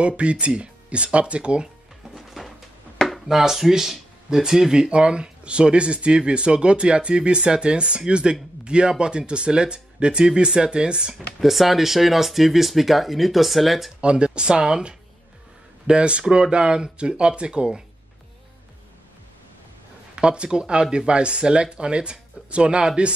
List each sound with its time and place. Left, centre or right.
0.0 s speech: right
2.1 s music: centre
3.3 s speech: centre
4.3 s speech: right
11.4 s speech: centre
14.0 s speech: right
20.2 s speech: right